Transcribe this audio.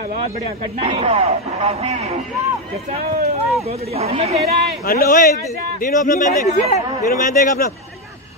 बहुत बढ़िया, कटना नहीं। बहुत बढ़िया। अन्नू दे रहा है। अन्नू ओए दीनो अपना मैन देख, दीनो मैन देख अपना।